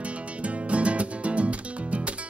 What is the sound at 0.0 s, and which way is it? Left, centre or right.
Music, right.